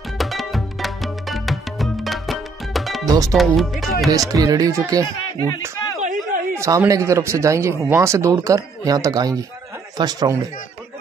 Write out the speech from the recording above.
दोस्तों ऊँट रेस के लिए रेडी हो चुके हैं। ऊँट सामने की तरफ से जाएंगे, वहां से दौड़कर यहाँ तक आएंगे। फर्स्ट राउंड है।